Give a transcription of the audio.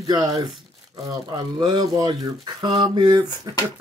You guys, I love all your comments.